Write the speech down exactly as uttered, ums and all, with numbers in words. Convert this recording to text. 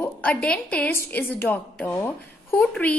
A dentist is a doctor who treats